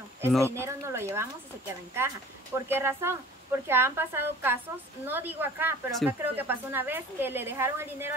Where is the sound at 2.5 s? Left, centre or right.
Centre.